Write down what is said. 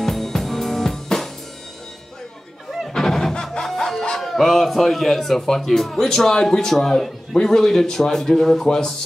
Well, that's all you get, so fuck you. We tried, we tried. We really did try to do the requests.